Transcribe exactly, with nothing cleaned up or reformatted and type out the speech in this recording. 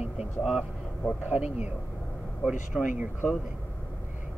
Things off or cutting you or destroying your clothing.